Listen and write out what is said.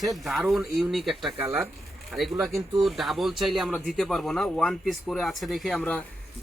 দারুণ ইউনিক একটা কালার। আর এগুলা কিন্তু ডাবল চাইলে আমরা দিতে পারবো না, ওয়ান পিস করে আছে দেখে আমরা।